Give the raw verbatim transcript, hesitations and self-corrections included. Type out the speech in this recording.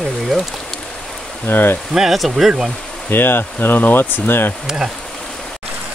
There we go. All right. Man, that's a weird one. Yeah, I don't know what's in there. Yeah.